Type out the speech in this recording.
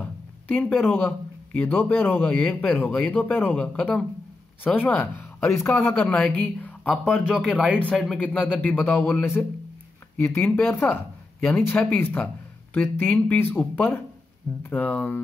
तीन पेयर होगा, ये दो पेयर होगा, ये एक पेयर होगा, ये दो पेयर होगा, खत्म। समझ में आया? और इसका आधा करना है कि अपर जॉ के राइट साइड में कितना इतना टीथ बताओ बोलने से। ये तीन पेयर था यानी 6 पीस था, तो ये 3 पीस ऊपर,